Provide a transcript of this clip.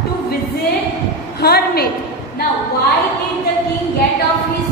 To visit hermit. Now why did the king get off his